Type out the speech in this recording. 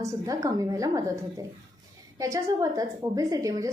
सुद्धा कमी व्हायला मदत होते. याच्यासोबतच ओबेसिटी म्हणजे.